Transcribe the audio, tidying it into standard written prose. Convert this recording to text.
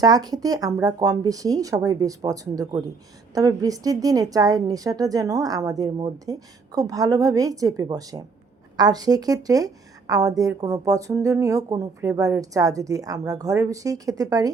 চা খেতে আমরা কম বেশি সবাই বেশ পছন্দ করি, তবে বৃষ্টির দিনে চায়ের নেশাটা যেন আমাদের মধ্যে খুব ভালোভাবেই চেপে বসে। আর সেক্ষেত্রে আমাদের কোনো পছন্দনীয় কোনো ফ্লেভারের চা যদি আমরা ঘরে বসেই খেতে পারি।